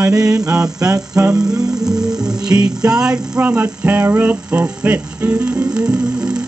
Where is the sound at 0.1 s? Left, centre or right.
Right.